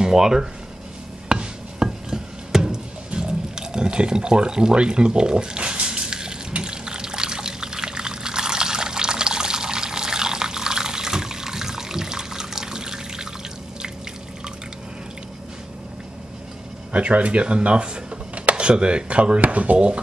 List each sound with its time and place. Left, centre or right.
0.0 s speech: centre
1.3 s music: centre
3.1 s a sound: centre
6.6 s pour: centre
16.9 s speech: right